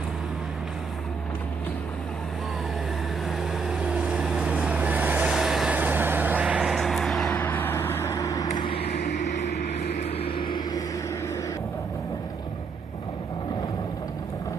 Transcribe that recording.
(no speech)